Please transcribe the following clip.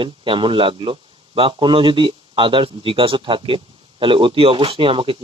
কেমন লাগলো, বা কোনো যদি আদার্স জিজ্ঞাসা থাকে তাহলে অতি অবশ্যই আমাকে।